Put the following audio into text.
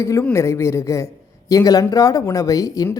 நிறைவேறுக. எங்கள் அன்றாட உணவை இன்று.